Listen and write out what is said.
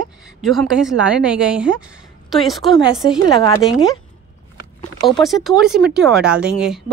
जो हम कहीं से लाने नहीं गए हैं। तो इसको हम ऐसे ही लगा देंगे, ऊपर से थोड़ी सी मिट्टी और डाल देंगे।